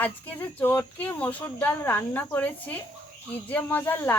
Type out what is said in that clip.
আজকে যে চটকে মসুর ডাল রান্না করেছি, কি যে মজা।